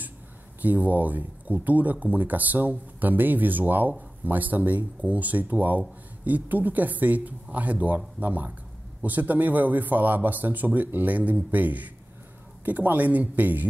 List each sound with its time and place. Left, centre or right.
0.6 s speech: right